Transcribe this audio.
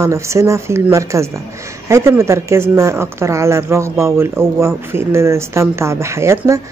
نفسنا في المركز ده. هيتم تركيزنا أكتر على الرغبة والقوة في إننا نستمتع بحياتنا.